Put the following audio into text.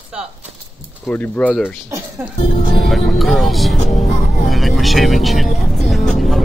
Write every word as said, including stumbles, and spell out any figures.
Stop. Cordy Brothers. I like my curls. I like my shaven chin.